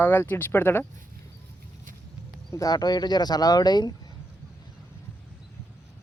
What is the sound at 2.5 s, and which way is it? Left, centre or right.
Speech, left.